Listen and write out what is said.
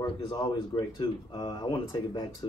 Work is always great too. I want to take it back to.